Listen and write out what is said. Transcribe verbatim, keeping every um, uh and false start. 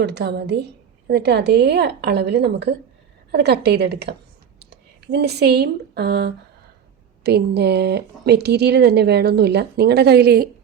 കൊടുത്താൽ മതി. എന്നിട്ട് അതേ അളവിൽ നമുക്ക് അത് കട്ട് ചെയ്തെടുക്കാം. ഇതിന് സെയിം പിന്നെ മെറ്റീരിയൽ തന്നെ വേണമെന്നില്ല. നിങ്ങളുടെ കയ്യിൽ.